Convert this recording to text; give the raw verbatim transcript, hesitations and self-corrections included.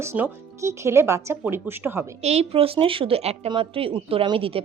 প্রশ্ন, কি খেলে বাচ্চা পরিপুষ্ট হবে? এই প্রশ্নের শুধু একটা মাত্রই উত্তর আমি দিতে।